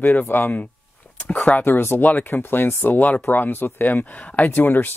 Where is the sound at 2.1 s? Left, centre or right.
Left.